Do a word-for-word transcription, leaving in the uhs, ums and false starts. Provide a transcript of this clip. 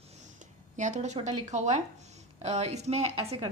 यहाँ थोड़ा छोटा लिखा हुआ है, इसमें ऐसे कर।